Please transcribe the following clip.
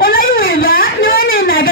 Ũla yu wĩ vaa, nĩwe nĩ nake.